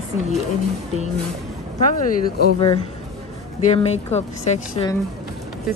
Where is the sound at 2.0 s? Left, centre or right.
Centre.